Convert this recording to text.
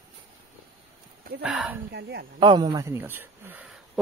अँ, म माथि निकाल्छु।